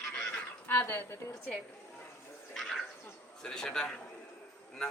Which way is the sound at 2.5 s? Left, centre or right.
Centre.